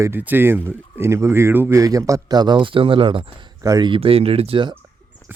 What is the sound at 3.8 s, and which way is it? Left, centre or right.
Speech, right.